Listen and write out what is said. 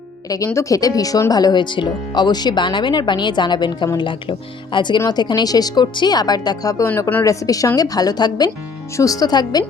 এটা কিন্তু খেতে ভীষণ ভালো হয়েছিল। অবশ্যই বানাবেন আর বানিয়ে জানাবেন কেমন লাগলো। আজকের মতো এখানেই শেষ করছি। আবার দেখা হবে অন্য কোনো রেসিপির সঙ্গে। ভালো থাকবেন, সুস্থ থাকবেন।